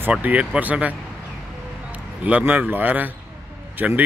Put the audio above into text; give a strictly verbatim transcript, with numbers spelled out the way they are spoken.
अड़तालीस परसेंट है, learner lawyer है, चंडीगढ़।